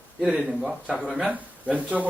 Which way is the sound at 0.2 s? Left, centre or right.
Centre.